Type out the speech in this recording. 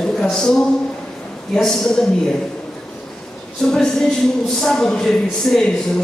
Educação e a cidadania. Senhor presidente, no sábado, dia 26, eu